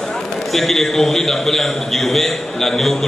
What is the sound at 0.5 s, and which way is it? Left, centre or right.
A man's voice, centre.